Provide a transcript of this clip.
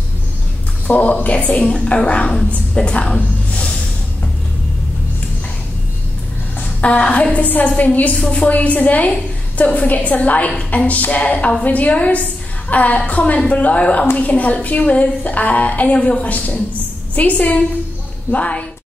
For getting around the town. I hope this has been useful for you today. Don't forget to like and share our videos. Comment below and we can help you with any of your questions. See you soon. Bye.